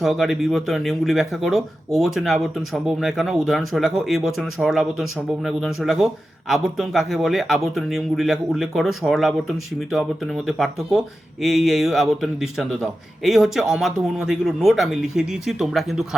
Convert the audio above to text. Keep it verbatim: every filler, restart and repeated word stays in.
সহকারে বিবর্তনের নিয়মগুলি ব্যাখ্যা করো। ও বচনে আবর্তন সম্ভব নয় কেন? উদাহরণসহ লেখো। এ বচনে সরল আবর্তন সম্ভব নয়, উদাহরণসহ লেখো। আবর্তন কাকে বলে? আবর্তনের নিয়মগুলি লেখো, উল্লেখ করো। সরল আবর্তন, সীমিত আবর্তনের মধ্যে পার্থক্য, এই এই আবর্তনের দৃষ্টান্ত দাও। এই হচ্ছে অমাধ্যম অনুমাধ্যম, এগুলো নোট আমি লিখে দিয়েছি, তোমরা কিন্তু।